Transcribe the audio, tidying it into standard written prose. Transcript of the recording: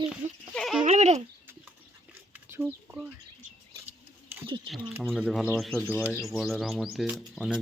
চুপ কর। আপনাদের ভালোবাসা, দোয়ায়, উপরওয়ালার রহমতে অনেক।